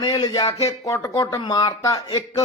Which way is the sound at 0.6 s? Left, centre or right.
Left.